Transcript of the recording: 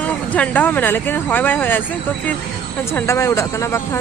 ᱡᱷᱟᱱᱰᱟ ᱦᱚᱸ ᱢᱮᱱᱟᱜᱼᱟ, ᱞᱮᱠᱤᱱ ᱦᱚᱭ ᱵᱟᱭ ᱦᱚᱭᱟ ᱥᱮ, ᱛᱚ ᱯᱷᱤᱨ ᱡᱷᱟᱱᱰᱟ ᱵᱟᱭ ᱩᱰᱟᱹᱜ ᱠᱟᱱᱟ, ᱵᱟᱠᱷᱟᱱ᱾